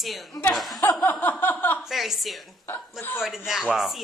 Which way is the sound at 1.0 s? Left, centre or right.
Left.